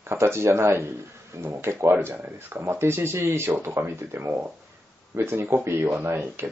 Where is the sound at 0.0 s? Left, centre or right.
Right.